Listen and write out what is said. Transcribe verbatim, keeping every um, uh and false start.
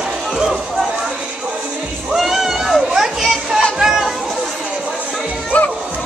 Work it, girl, girl.